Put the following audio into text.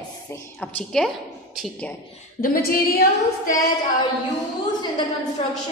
ऐसे। अब ठीक है, ठीक है। The materials that are used in the construction.